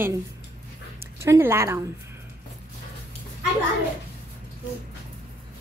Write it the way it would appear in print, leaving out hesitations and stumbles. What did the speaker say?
Turn the light on. I do.